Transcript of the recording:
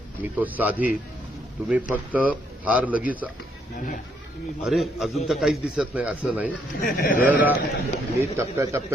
मी तो साधीन. तुम्ही फक्त फार लगेच, अरे अजून तर काहीच दिसत नाही असं नाही. जर मी टप्प्याटप्प्यात.